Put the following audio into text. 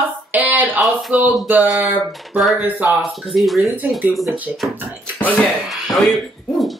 And also the burger sauce because it really tastes good with the chicken. Like, Okay, are you? Ooh.